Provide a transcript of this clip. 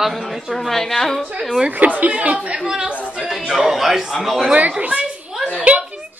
In this room right now, and we're critiquing. Everyone else is doing it. No, Elias We're critiquing.